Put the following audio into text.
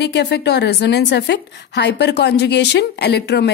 Effect or resonance effect, hyperconjugation, electromeric.